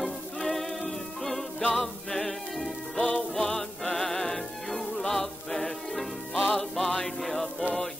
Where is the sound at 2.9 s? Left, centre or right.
Centre.